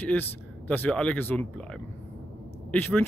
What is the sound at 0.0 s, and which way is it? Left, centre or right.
Speech, left.